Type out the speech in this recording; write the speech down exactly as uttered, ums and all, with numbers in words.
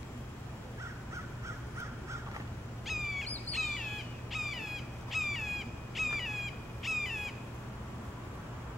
(no speech)